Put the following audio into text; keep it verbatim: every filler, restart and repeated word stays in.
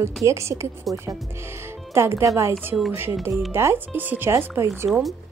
Кексик и кофе. Так, давайте уже доедать, и сейчас пойдем.